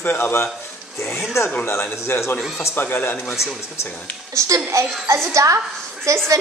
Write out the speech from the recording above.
Aber der Hintergrund allein, das ist ja so eine unfassbar geile Animation, das gibt's ja gar nicht. Stimmt echt. Also da, selbst wenn